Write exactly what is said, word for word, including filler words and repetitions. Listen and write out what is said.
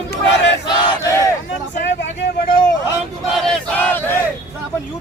अमन साहेब, आगे बढ़ो. हम तुम्हारे साथ हैं. आपण.